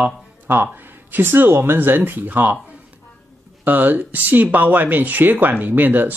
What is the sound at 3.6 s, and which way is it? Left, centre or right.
Speech, right.